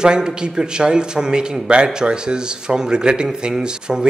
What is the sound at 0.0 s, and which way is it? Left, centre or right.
A man's voice, centre.